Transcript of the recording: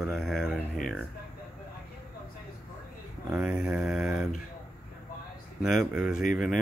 What I had in here. I had, nope, it was even.